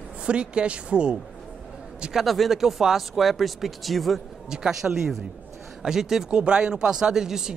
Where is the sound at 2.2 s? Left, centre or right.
Centre.